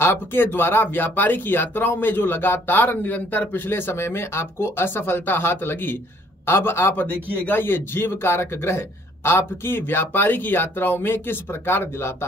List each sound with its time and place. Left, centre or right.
0.0 s a man's voice: left